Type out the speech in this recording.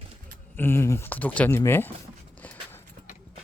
구독자님의.